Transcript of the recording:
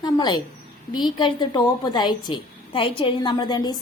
നമ്മളെ വി കഴുത്ത് ടോപ്പ് തയ്ച്ച് കഴിഞ്ഞ് നമ്മൾ വേണ്ടി.